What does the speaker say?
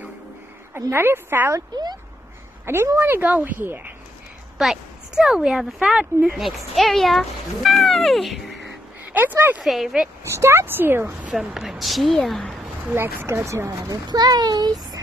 Another fountain? I didn't want to go here, but still we have a fountain. Next area. Hi! It's my favorite statue from Prachya. Let's go to another place.